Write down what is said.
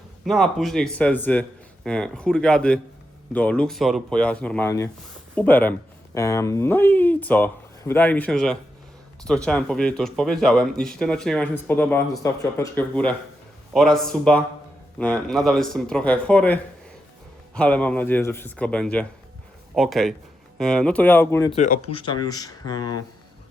No a później chcę z Hurgady do Luksoru pojechać normalnie Uberem. No i co? Wydaje mi się, że to, co chciałem powiedzieć, to już powiedziałem. Jeśli ten odcinek Wam się spodoba, zostawcie łapeczkę w górę oraz suba. Nadal jestem trochę chory, ale mam nadzieję, że wszystko będzie ok. No to ja ogólnie tutaj opuszczam już.